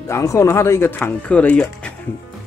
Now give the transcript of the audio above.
然后呢，它的一个坦克的一个。